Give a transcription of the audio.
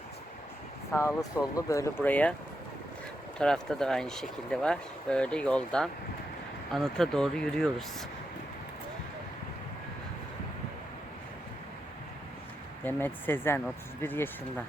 Sağlı sollu böyle buraya. Bu tarafta da aynı şekilde var. Böyle yoldan anıta doğru yürüyoruz. Demet Sezen 31 yaşında.